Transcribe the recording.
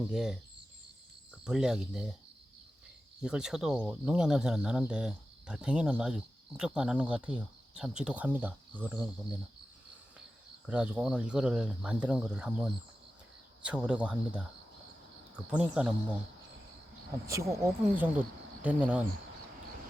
게 그 벌레약인데 이걸 쳐도 농약 냄새는 나는데 달팽이는 아주 꿈쩍도 안 하는 것 같아요. 참 지독합니다. 그거를 보면은. 그래가지고 오늘 이거를 만드는 거를 한번 쳐보려고 합니다. 그 보니까는 뭐 한 치고 5분 정도 되면은.